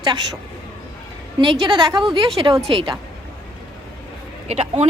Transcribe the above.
400। Next যেটা দেখাবো বিয়ে সেটা হচ্ছে এইটা। এটা অনেক।